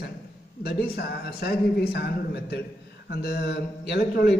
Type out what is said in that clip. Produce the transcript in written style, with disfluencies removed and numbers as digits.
That is sacrifice anode method. அந்த electrolyte.